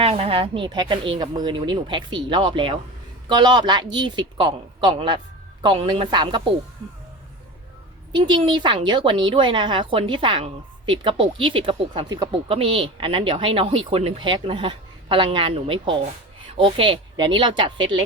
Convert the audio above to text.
ากนะคะ นี่แพ็คกันเองกับมือนี่วันนี้หนูแพ็ค4รอบแล้ว ก็รอบละ20กล่องกล่องละกล่องหนึ่งมัน3กระปุก จริง ๆ มีสั่งเยอะกว่านี้ด้วยนะคะ คนที่สั่ง10กระปุก20กระปุก30กระปุกก็มี อันนั้นเดี๋ยวให้น้องอีกคนหนึ่งแพ็คนะคะ พลังงานหนูไม่พอ โอเค เดี๋ยวนี้เราจัดเซตเล็ก